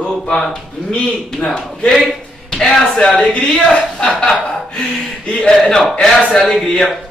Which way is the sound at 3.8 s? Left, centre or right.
Left.